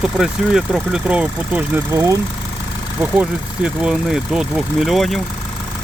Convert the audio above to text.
Працює трьохлітровий потужний двигун. Виходять ці двигуни до 2 мільйонів.